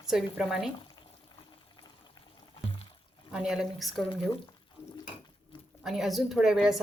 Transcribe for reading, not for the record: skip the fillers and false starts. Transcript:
चवीप्रमाणे आणि याला मिक्स करून घेऊ आणि अजून थोड्या वेळासाठी.